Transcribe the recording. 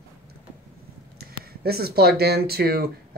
This is plugged into